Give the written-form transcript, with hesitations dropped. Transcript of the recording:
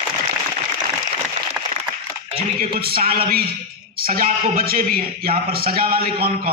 जिनके कुछ साल अभी सजा को बचे भी हैं। यहां पर सजा वाले कौन कौन?